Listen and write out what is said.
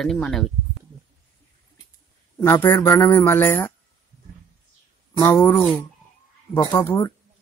మనవి. నా పేరు బండమి మల్లయ్య, మా ఊరు బొప్పాపూర్.